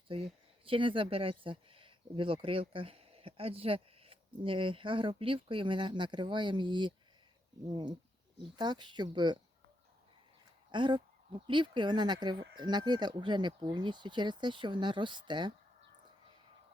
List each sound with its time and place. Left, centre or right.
0.6 s speech: right
10.7 s speech: centre